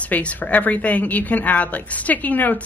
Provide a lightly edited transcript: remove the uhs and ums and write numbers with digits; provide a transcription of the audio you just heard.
Space for everything. You can add like sticky notes.